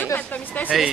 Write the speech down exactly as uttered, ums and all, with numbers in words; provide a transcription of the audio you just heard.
Ei.